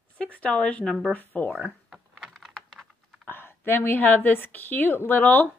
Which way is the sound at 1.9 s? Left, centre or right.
Centre.